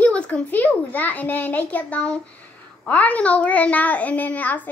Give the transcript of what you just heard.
He was confused, and then they kept on arguing over it, and then I said,